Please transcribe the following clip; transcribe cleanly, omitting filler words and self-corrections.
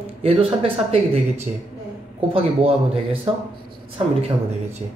얘도 3팩 4팩이 되겠지. 네. 곱하기 뭐 하면 되겠어? 3 이렇게 하면 되겠지.